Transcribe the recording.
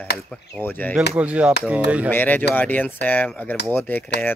Help हो जाएगी। बिल्कुल जी, आपकी यही मेरे जो ऑडियंस हैं अगर वो देख रहे हैं।